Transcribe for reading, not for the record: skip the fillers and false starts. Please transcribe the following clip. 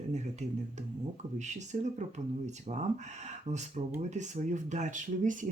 Негативних думок, вищі сили пропонують вам спробувати свою вдачливість.